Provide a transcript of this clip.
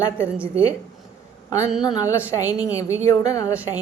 தெரிஞ்சுது. ஆனால் இன்னும் நல்லா ஷைனிங், வீடியோவோட நல்லா ஷைனிங்.